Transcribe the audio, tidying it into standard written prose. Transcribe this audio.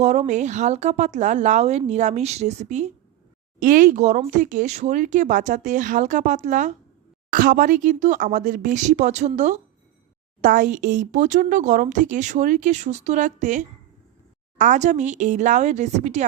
গরমে হালকা পাতলা লাউয়ের নিরামিষ রেসিপি। এই গরম থেকে শরীরকে বাঁচাতে হালকা পাতলা খাবারই কিন্তু আমাদের বেশি পছন্দ। তাই এই প্রচণ্ড গরম থেকে শরীরকে সুস্থ রাখতে আজ আমি এই লাউয়ের রেসিপিটি।